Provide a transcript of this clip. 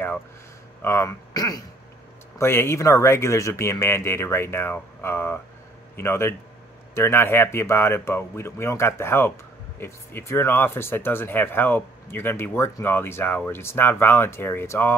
Out. But yeah, even our regulars are being mandated right now. You know, they're not happy about it, but we don't got the help. If you're in an office that doesn't have help, you're going to be working all these hours. It's not voluntary. It's all